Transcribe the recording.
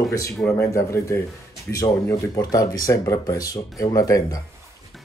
Che sicuramente avrete bisogno di portarvi sempre appresso è una tenda.